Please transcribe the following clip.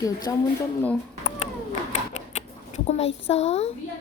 어쩌면 좋노. 조금만 있어.